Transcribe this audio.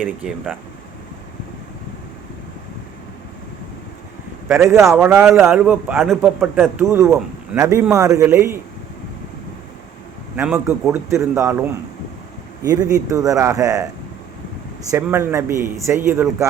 இருக்கின்றான். பிறகு அவனால் அனுப்பப்பட்ட தூதுவம் நபிமார்களை நமக்கு கொடுத்திருந்தாலும் இறுதி தூதராக செம்மல் நபி சையதுல்.